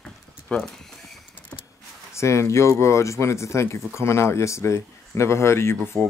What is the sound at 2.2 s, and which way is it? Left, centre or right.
Speech, left.